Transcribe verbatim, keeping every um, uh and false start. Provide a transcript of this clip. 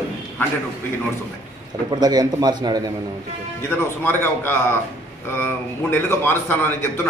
Hundred rupee notes ఉన్నాయి. Sir, ఇప్పటిదాకా ఎంత మార్చినాడని ఏమైనా చెప్పారు? ఇతను సుమారుగా ఒక ఆ, మూడు నెలలుగా మారుస్తానని చెప్తున్నాడు.